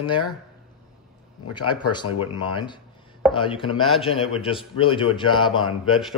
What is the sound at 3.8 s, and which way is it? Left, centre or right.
Speech, centre.